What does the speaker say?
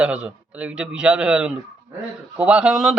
দেখেছো, তাহলে এটা বিশাল ব্যাপার কিন্তু। কবার খান।